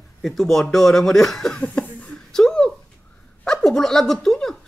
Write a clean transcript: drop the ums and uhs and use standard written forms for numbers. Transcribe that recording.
Itu bodoh namo dio. Sungguh. Apo pulok lagu tu nyo?